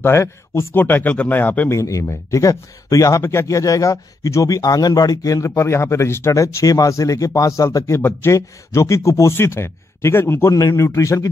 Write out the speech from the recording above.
है उसको टैकल करना यहाँ पे मेन एम है। ठीक है, तो यहाँ पे क्या किया जाएगा कि जो भी आंगनबाड़ी केंद्र पर यहाँ पे रजिस्टर्ड है 6 माह से लेके 5 साल तक के बच्चे जो कि कुपोषित हैं, ठीक है, उनको न्यूट्रिशन की।